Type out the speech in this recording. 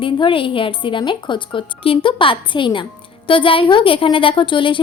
দিন ধরে এই হেয়ার সিরামের খোঁজ করছে, কিন্তু পাচ্ছেই না। তো যাই হোক, এখানে দেখো চলে এসেছি।